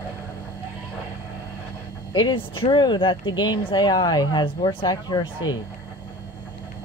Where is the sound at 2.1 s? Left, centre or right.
Left.